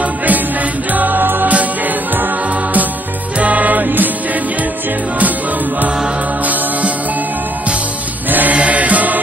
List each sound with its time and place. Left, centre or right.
0.0 s music: right
6.4 s music: right
8.3 s chant: right
8.5 s music: right